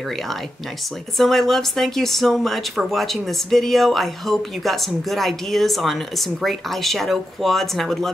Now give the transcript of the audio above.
Eye nicely. So my loves, thank you so much for watching this video. I hope you got some good ideas on some great eyeshadow quads, and I would love